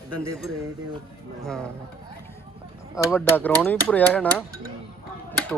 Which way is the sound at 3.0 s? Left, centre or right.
Centre.